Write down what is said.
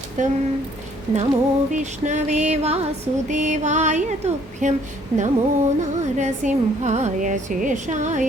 നമോ വിഷ്ണവേ വാസുദേവായ തുഭ്യം നമോ നാരസിംഹായ ശേഷായ.